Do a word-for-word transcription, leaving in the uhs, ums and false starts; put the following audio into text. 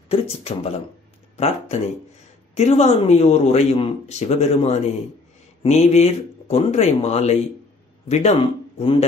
திருச்சிற்றம்பலம். பிரார்த்தனை. திருவான்மியூர் உறையும் சிவபெருமானே, நீவேர் கொன்றை மாலை விடம் உண்ட.